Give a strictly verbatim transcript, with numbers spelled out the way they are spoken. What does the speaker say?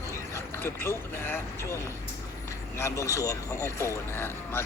จุดพลุนะฮะช่วง งานบวงสรวงขององค์ปู่นะฮะมา